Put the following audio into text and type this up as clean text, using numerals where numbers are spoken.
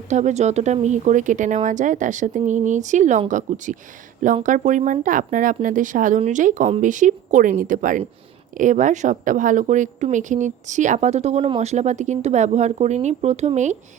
হবে যতটা মিহি করে কেটে নেওয়া যায়। তার সাথে নিয়ে নিয়েছি লঙ্কা কুচি। লঙ্কার পরিমাণটা আপনারা আপনাদের স্বাদ অনুযায়ী কম বেশি করে নিতে পারেন। এবার সবটা ভালো করে একটু মেখে নিচ্ছি। আপাতত কোনো মশলাপাতি কিন্তু ব্যবহার করিনি। প্রথমেই